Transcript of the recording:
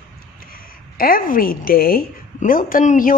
Every day, Milton.